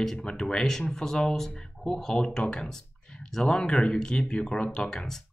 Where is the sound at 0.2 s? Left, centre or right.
Centre.